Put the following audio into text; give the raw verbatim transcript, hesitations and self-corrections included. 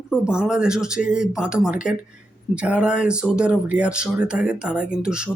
পুরো বাংলাদেশ হচ্ছে এই বাতা মার্কেট। যারা এই সৌদি আরব রিয়াদ শহরে থাকে তারা কিন্তু।